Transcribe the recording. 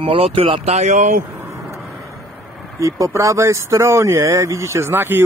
Samoloty latają. I po prawej stronie, widzicie, znaki